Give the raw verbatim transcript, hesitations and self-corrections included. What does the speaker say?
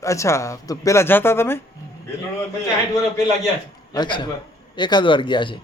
અચ્છા, તો પેલા જાતા તમે? પચાસ સાઠ વર્ષ પહેલા ગયા છે. અચ્છા, એકાદ વાર ગયા છે.